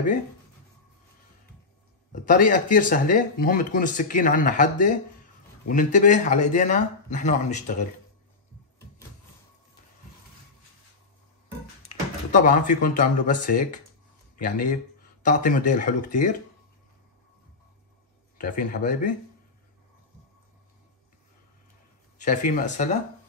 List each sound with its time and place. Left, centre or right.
2.2 s a man's voice: centre
11.8 s speech: centre
18.4 s speech: centre
22.2 s a man's voice: centre